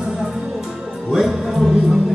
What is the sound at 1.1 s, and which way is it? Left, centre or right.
Music, centre.